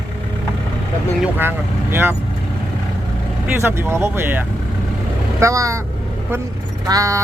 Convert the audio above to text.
แบบนึงยกหางก่อนนี่ครับ นี่ซ้ำที่ระบบแอร์ แต่ว่าเพิ่นตา